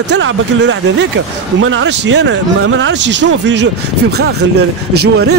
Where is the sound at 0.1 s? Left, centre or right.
Right.